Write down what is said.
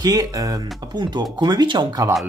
Che appunto come bici ha un cavallo.